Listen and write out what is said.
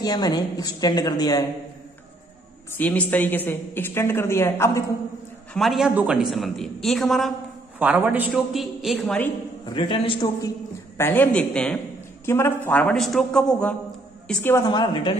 किया मैंने, एक्सटेंड कर दिया है, सेम इस तरीके से एक्सटेंड कर दिया है। अब देखो हमारी यहाँ दो कंडीशन बनती है, एक हमारा फॉरवर्ड स्ट्रोक की, एक हमारी रिटर्न स्ट्रोक की। पहले हम देखते हैं कि हमारा फॉरवर्ड स्ट्रोक कब होगा, इसके बाद हमारा रिटर्न।